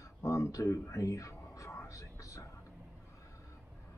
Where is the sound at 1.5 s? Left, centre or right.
Left.